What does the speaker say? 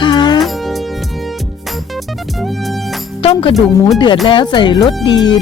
ต้มกระดูกหมูเดือดแล้วใส่รสดี